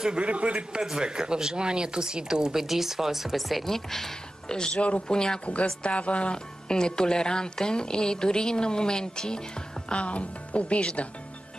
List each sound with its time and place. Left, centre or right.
0.2 s a man's voice: right
0.9 s speech: centre
4.5 s speech: left
5.4 s speech: left
6.3 s speech: centre
9.8 s speech: left